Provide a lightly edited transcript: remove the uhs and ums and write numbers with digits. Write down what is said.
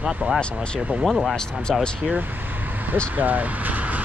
Not the last time I was here, but one of the last times I was here, this guy.